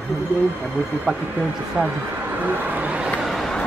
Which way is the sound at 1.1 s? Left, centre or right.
Centre.